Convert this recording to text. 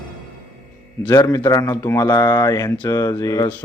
जर मित्रांनो, तुम्हाला ह्यांचं जे